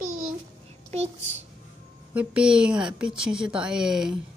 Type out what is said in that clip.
Pink, peach. Kuwi pink, lek peach sing sitoke.